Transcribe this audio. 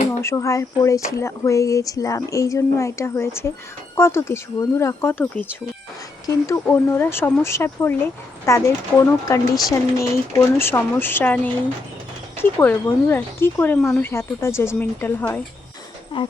অসহায় হয়ে গিয়েছিলাম, এই জন্য এটা হয়েছে। কত কিছু বন্ধুরা, কত কিছু। কিন্তু অন্যরা সমস্যায় পড়লে তাদের কোনো কন্ডিশন নেই, কোনো সমস্যা নেই। কি করে বন্ধুরা, কি করে মানুষ এতটা জাজমেন্টাল হয়?